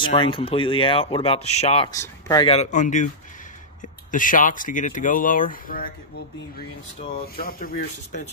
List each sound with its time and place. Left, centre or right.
0.0 s speech: centre